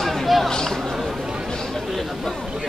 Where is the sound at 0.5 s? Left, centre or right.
Centre.